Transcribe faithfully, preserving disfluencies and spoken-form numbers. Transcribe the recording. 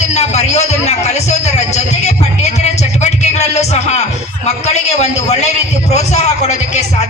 ಬರೆಯೋದನ್ನ ಕಲಿಸೋದರ ಜೊತೆಗೆ ಪಠ್ಯೇತರ ಚಟುವಟಿಕೆಗಳಲ್ಲೂ ಸಹ ಮಕ್ಕಳಿಗೆ ಒಂದು ಒಳ್ಳೆ ರೀತಿ ಪ್ರೋತ್ಸಾಹ ಕೊಡೋದಕ್ಕೆ ಸಾಧ್ಯ.